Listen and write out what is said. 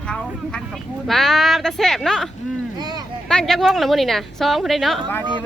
เขาพันกับพูน มาแต่แซ่บเนาะ ตั้งจักวงแล้วมื้อนี้นะซองพุ่นได้เนาะ สบายดี.